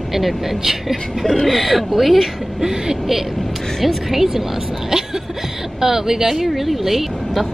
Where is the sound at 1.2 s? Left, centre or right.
Centre.